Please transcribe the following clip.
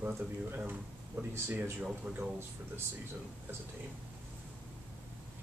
Both of you, what do you see as your ultimate goals for this season as a team?